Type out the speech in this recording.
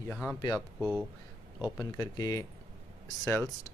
यहाँ पे आपको ओपन करके सेल्स।